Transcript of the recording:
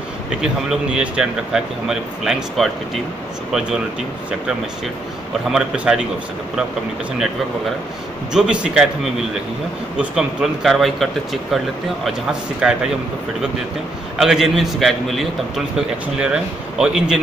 लेकिन हम लोग ने ये स्टैंड रखा है कि हमारे फ्लाइंग स्क्वाड की team, super zonal team, sector magistrate और हमारे प्रिसाइडिंग ऑफिसर का पूरा कम्युनिकेशन नेटवर्क वगैरह, जो भी शिकायत हमें मिल रही है उसको हम तुरंत कार्रवाई करते चेक कर लेते हैं और जहाँ से शिकायत आई हम उनको फीडबैक देते हैं। अगर जेन्युइन शिकायत मिली है तो हम तुरंत उस पर एक्शन ले रहे हैं और इन।